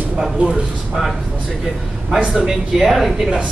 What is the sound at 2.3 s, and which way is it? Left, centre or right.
Speech, centre.